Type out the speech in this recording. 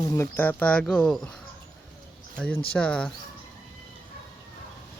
Nagtatago. Ayun siya.